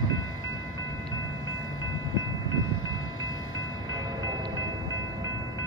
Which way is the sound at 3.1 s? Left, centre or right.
Left.